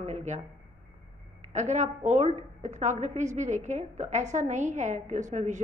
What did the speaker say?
मिल गया। अगर आप ओल्ड एथनोग्राफीज भी देखें तो ऐसा नहीं है कि उसमें विजुअल।